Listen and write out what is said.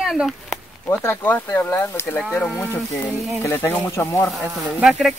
Otra cosa estoy hablando, que la quiero mucho, que le tengo mucho amor, eso le dije. ¿Va a creer?